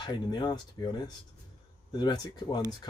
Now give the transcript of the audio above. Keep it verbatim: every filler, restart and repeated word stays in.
Pain in the ass, to be honest. The Dometic ones